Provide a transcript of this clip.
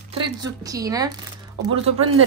Tre zucchine. Ho voluto prendere.